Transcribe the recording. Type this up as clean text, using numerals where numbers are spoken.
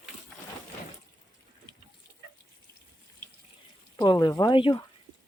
Поливаю.